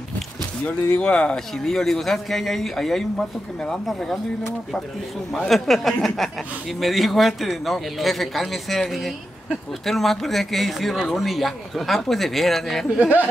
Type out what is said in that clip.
Y yo le digo a Chilillo, le digo, ¿sabes qué? Ahí hay un vato que me la anda regando y le voy a partir su madre. Y me dijo este, no, jefe, cálmese. Dije, usted no me acuerda que es Isidro Luna y ya. Ah, pues de veras, de veras.